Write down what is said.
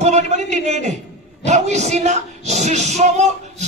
Koma ndimati ndinene, nthawi zina zisomo.